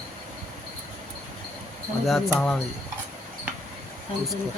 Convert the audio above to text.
माझ्या हात चांगला नाही. तूच कर.